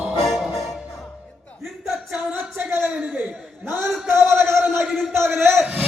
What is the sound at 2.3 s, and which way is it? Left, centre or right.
Music, right.